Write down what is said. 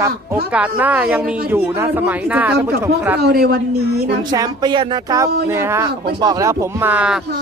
โอกาสหน้ายังมีอยู่นะสมัยหน้าท่านผู้ชมครับ เราในวันนี้ คุณแชมเปี้ยนนะครับเนี่ยฮะผมบอกแล้วผมมา